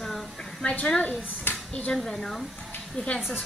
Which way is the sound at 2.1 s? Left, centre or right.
Centre.